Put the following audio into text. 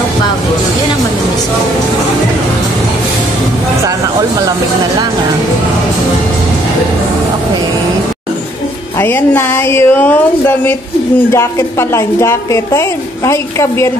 Pawis. Yun ang mamimiss ko. Sana all malamig na lang ah. Okay. Ayan na yung damit, jacket pala, yung jacket. Ay, Kabiel.